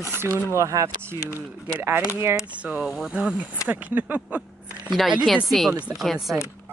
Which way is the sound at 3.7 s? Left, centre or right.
Right.